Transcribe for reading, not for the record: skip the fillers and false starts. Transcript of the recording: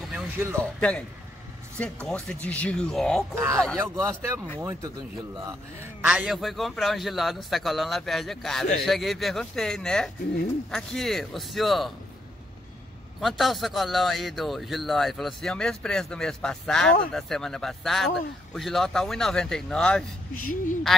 Comer um jiló. Peraí, você gosta de jiló, compadre? Ah, eu gosto é muito de um jiló. Aí eu fui comprar um jiló no sacolão lá perto de casa. Eu cheguei e perguntei, né? Aqui, o senhor, quanto tá o sacolão aí do jiló? Ele falou assim, é o mesmo preço do mês passado, da semana passada. O jiló tá R$ 1,99. Gente.